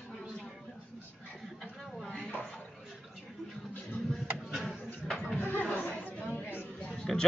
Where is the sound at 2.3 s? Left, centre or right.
Left.